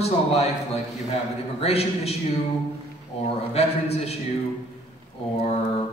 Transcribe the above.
Personal life, like you have an immigration issue or a veterans issue or